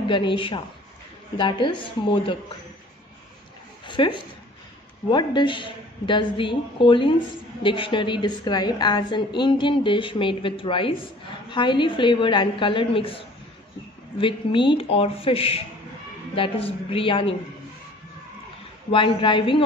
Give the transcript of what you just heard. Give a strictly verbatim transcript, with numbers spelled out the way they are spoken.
Ganesha? That is Modak. Fifth, what dish does the Collins Dictionary describe as an Indian dish made with rice, highly flavored and colored mixed with meat or fish? That is biryani. While driving